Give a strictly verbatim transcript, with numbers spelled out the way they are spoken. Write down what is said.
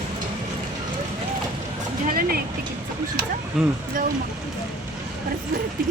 झालं ना एक तिकीटचं खुशीचं. हम्म. जाऊ मग परत परत.